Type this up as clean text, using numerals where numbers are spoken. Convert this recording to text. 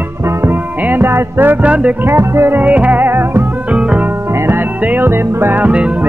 And I served under Captain Ahab, and I sailed inbound in.